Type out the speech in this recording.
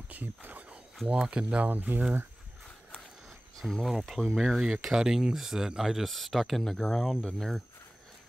Keep walking down here. Some little plumeria cuttings that I just stuck in the ground, and they're